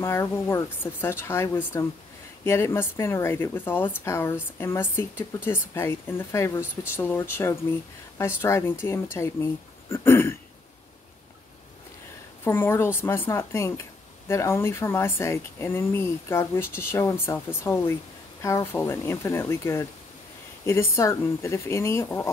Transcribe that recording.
Admirable works of such high wisdom, yet it must venerate it with all its powers, and must seek to participate in the favors which the Lord showed me by striving to imitate me. For mortals must not think that only for my sake and in me God wished to show himself as holy, powerful, and infinitely good. It is certain that if any or